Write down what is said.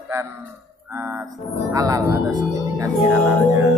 Kan halal, ada sertifikasi halalnya.